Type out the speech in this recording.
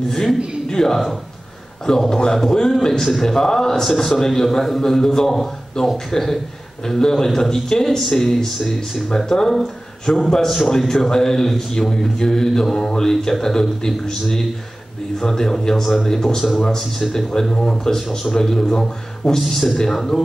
Vue du Havre. Alors, dans la brume, etc., c'est le soleil levant, donc l'heure est indiquée, c'est le matin. Je vous passe sur les querelles qui ont eu lieu dans les catalogues des musées les 20 dernières années pour savoir si c'était vraiment Impression soleil levant ou si c'était un autre.